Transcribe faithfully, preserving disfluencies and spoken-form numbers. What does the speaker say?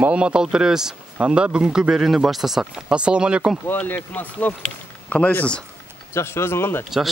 Маалымат алып беребиз. Анда бүгүнкү берүүнү баштасак. Ассалому алейкум. Алейкум ассалам. Кандайсыз? Жакшы, өзүң кандай? Жакшы.